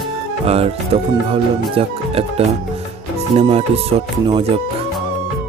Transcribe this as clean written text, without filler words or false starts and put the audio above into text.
আর তখন ভাবলাম যাক একটা সিনেমাটিক শট নেওয়া যাক।